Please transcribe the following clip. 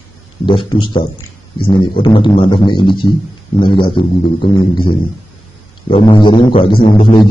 Def two step. Gis nga ni automatiquement daf may indi ci navigateur Google bi, comme ni ngeen gisee nii. Loolu mooy njëriñam quoi. Gis nga moom daf lay.